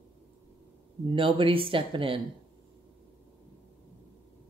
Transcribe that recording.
Nobody's stepping in.